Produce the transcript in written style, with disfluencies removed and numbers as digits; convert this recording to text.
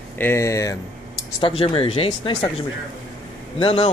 Estoque de emergência? Não é estoque de emergência. Não, não.